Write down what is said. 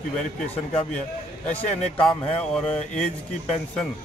Verification का भी है। ऐसे अनेक काम हैं और एज की पेंशन।